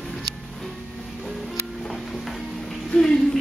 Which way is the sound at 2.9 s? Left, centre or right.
Centre.